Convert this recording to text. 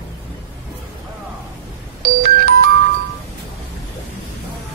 (no speech)